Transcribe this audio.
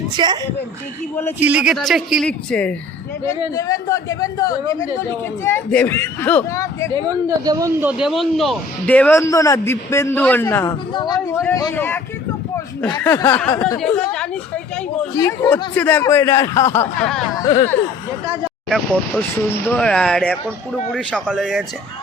কি লিখেছে, কি লিখছে? দেবেন্দ্র, দেবেন্দ্র, দেবেন্দ্র লিখেছে। দেবেন্দ্র। দেবেন্দ্র, দেবেন্দ্র, দেবেন্দ্র। দেবেন্দ্র না, দিব্যেন্দু ওর না। একই তো প্রশ্ন। আমরা যেটা জানি সেটাই বলছি। কি করছে দেখো এনারা। এটা কত সুন্দর। আর এখন পুরোপুরি সকাল হয়ে গেছে।